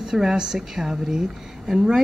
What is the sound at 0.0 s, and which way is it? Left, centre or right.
Speech, centre.